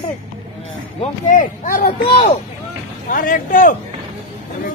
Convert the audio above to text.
ᱜᱚᱝᱠᱮ, ᱟᱨ ᱮᱠᱴᱩ।